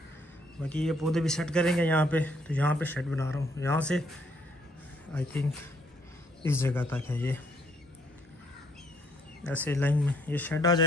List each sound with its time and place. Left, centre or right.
0.6 s a man's voice: centre
5.1 s speech: centre
9.4 s a man's voice: centre